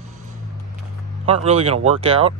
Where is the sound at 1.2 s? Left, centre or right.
Right.